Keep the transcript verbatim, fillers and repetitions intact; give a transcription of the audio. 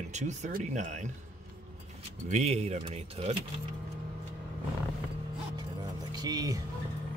two thirty-nine V eight underneath hood. Turn on the key.